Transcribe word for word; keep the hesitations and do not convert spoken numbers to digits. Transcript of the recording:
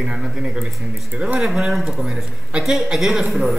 No, no tiene colisión discreta. Vamos a poner un poco menos. Aquí, aquí hay dos problemas.